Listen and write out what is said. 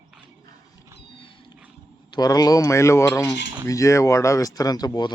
త్వరలో మైలవరం విజయవాడ విస్తరించబోతోంది.